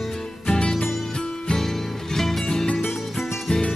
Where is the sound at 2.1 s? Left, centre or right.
Centre.